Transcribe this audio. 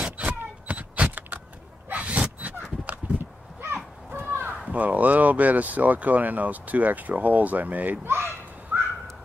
Put a little bit of silicone in those two extra holes I made.